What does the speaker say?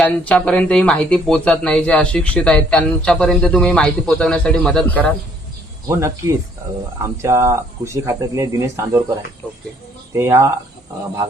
त्यांच्यापर्यंत ही माहिती पोहोचत नाही, जे अशिक्षित आहेत त्यांच्यापर्यंत तुम्ही माहिती पोहोचवण्यासाठी मदत कराल? हो, नक्कीच. आमच्या कृषी खात्यातले दिनेश चांदोरकर आहेत. ते या भागात.